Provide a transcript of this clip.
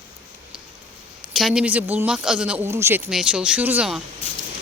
Kendimizi bulmak adına uğruç etmeye çalışıyoruz ama.